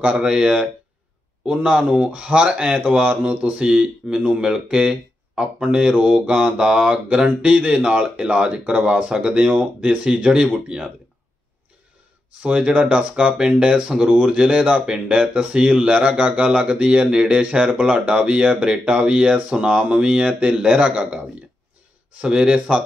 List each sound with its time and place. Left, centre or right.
0.0 s speech: right
9.5 s speech: right
12.4 s speech: right
22.2 s speech: centre